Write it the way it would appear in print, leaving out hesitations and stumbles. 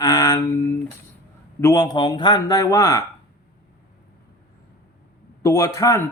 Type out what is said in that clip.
อ่าน ดวงของท่านได้ว่า ตัวท่าน